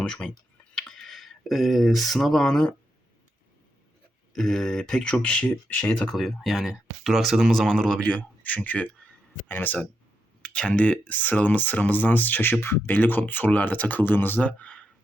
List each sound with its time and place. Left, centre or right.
0.0 s speech: left
0.8 s speech: centre
4.4 s speech: centre
5.0 s speech: left
6.1 s speech: centre
7.9 s speech: left
9.5 s speech: left
10.4 s speech: left
14.4 s speech: left